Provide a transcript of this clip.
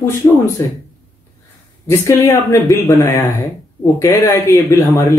पूछ लो उनसे। जिसके लिए आपने बिल बनाया है वो कह रहा है कि ये बिल हमारे लिए।